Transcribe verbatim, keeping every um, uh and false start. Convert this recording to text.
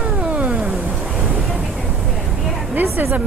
Mm. This is a